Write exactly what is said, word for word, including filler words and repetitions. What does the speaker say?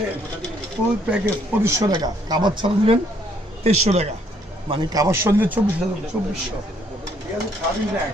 Full package পঁচিশশো টাকা, কাবার ছাড়া দিবেন তেইশশো টাকা, মানে কাবার সহ দিলে চব্বিশশো টাকা, চব্বিশশো। ঠিক আছে, খাবি না।